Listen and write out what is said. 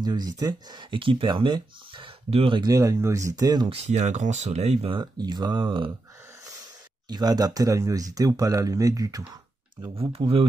Luminosité et qui permet de régler la luminosité. Donc s'il y a un grand soleil, ben il va adapter la luminosité ou pas l'allumer du tout. Donc vous pouvez